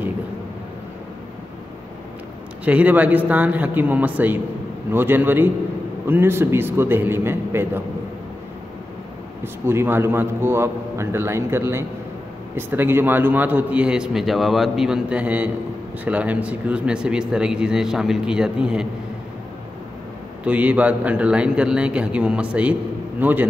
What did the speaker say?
शहीद पाकिस्तान हकीम मोहम्मद सईद 9 जनवरी 1920 को दिल्ली में पैदा हुए। इस पूरी मालूमात को आप अंडरलाइन कर लें। इस तरह की जो मालूमात होती है इसमें जवाबात भी बनते हैं, उसके अलावा MCQs में से भी इस तरह की चीज़ें शामिल की जाती हैं। तो ये बात अंडरलाइन कर लें कि हकीम मोहम्मद सईद 9 जनवरी।